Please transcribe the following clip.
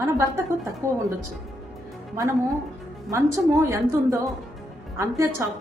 మన భర్తకు తక్కువ ఉండొచ్చు. మనము మంచము ఎంత ఉందో అంతే.